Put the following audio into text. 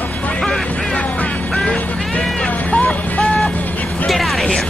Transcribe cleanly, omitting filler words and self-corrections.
Get out of here!